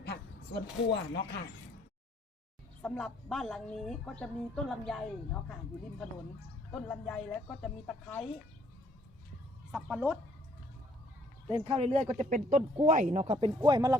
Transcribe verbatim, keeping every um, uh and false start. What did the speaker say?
ผักสวนครัวเนาะค่ะ สำหรับบ้านหลังนี้ก็จะมีต้นลำไยเนาะค่ะ อยู่ริมถนน ต้นลำไยแล้วก็จะมีตะไคร้ สับปะรด เดินเข้าเรื่อยๆก็จะเป็นต้นกล้วยเนาะค่ะเป็นกล้วยมะละ